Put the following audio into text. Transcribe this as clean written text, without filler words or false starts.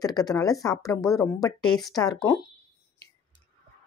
இருக்கிறதுனால சாப்பிடும்போது ரொம்ப டேஸ்ட்டாக இருக்கும்.